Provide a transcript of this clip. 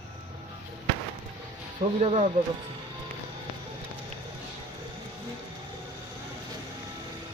ছবিটা দেখাচ্ছি।